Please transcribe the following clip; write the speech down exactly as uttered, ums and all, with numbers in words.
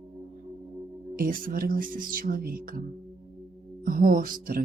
Я сварилася з чоловіком. Гостро.